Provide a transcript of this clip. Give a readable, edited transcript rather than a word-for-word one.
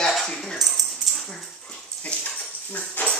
Back too. Come here. Come here. Hey, come here.